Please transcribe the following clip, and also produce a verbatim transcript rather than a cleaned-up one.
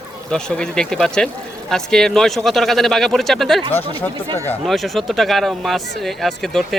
দর্শক, এই যে দেখতে পাচ্ছেন, আজকে নয়শো কত টাকা জানি বাগা পড়েছে আপনাদের? নয়শো সত্তর টাকা। নয়শো সত্তর টাকার মাছ এ, আজকে ধরতে।